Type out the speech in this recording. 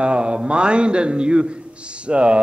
mind and you